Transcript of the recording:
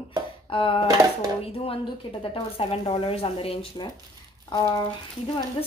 So இது வந்து கிட்டத்தட்ட ஒரு $7 அந்த ரேஞ்சில். இது வந்து.